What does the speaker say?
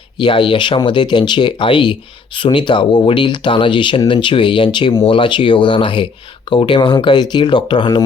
या यशामध्ये त्यांची आई सुनीता व वडील तानाजी चंदनशिवे यांचे मोलाचे योगदान आहे. कवठे महांकाळ येथील डॉक्टर.